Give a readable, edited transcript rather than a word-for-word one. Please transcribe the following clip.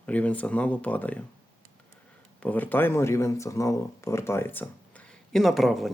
Рівень сигналу падає. Повертаємо, рівень сигналу повертається. І направлення.